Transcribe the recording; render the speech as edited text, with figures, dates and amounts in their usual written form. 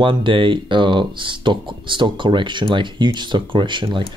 One day stock correction, like huge stock correction, like.